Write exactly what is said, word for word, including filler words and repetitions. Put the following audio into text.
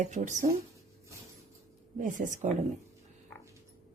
Fruits వేసేసుకోవడమే.